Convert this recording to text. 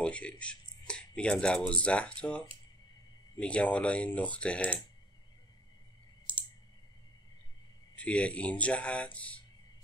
OK می‌شه. می‌گم 12 تا، می‌گم حالا این نقطه توی این جهت.